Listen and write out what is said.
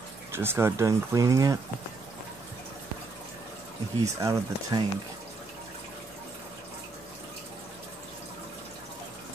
Just got done cleaning it. He's out of the tank.